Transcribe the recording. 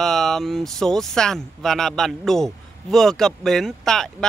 Số sàn và là bản đủ vừa cập bến tại.